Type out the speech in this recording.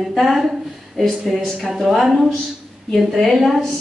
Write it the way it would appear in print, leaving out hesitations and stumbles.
Estes 4 anos e entre elas.